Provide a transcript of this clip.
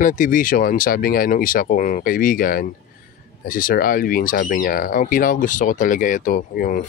Plantivision, sabi nga nung isa kong kaibigan, si Sir Alvin, sabi niya, ang pinakagusto ko talaga ito, yung